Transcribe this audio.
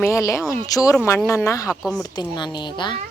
ಮೇಲೆ ಒಂಚೂರು ಮಣ್ಣನ್ನು ಹಾಕ್ಕೊಂಬಿಡ್ತೀನಿ ನಾನೀಗ.